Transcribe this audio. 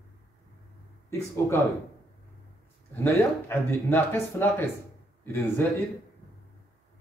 X au carré. هنايا عندي ناقص في ناقص، إذا زائد.